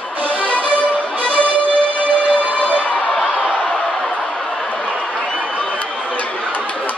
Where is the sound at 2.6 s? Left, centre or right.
Left.